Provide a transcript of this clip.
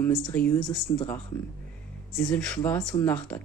Mysteriösesten Drachen. Sie sind schwarz und nachtaktiv.